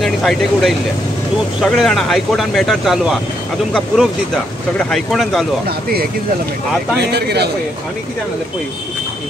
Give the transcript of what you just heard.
आनी सायडीक उडयल्ले. तूं सगळे जाणा हायकोर्टान मॅटर चालू आहा, हांव तुमकां प्रूफ दिता, सगळे हायकोर्टान चालू आहा. आतां हें कितें जालां? आतां हें कितें पळय, आमी कितें सांगलें पळय.